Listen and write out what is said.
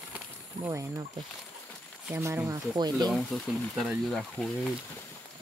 Bueno, pues llamaron a Joel. Le vamos a solicitar ayuda a Joel.